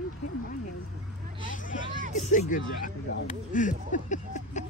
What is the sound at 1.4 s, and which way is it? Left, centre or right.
Speech, left.